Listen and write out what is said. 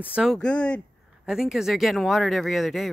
So good. I think because they're getting watered every other day.